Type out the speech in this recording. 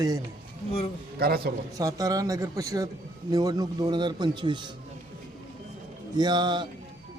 बरोबर. करा सुरुवात. सातारा नगर परिषद निवडणूक 2025 या.